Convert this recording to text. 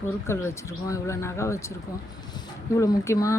பொருட்கள் வச்சுருக்கோம், இவ்வளோ நகை வச்சுருக்கோம், இவ்வளோ முக்கியமான.